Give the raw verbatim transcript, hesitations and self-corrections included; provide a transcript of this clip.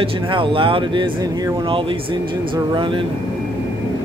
Imagine how loud it is in here when all these engines are running.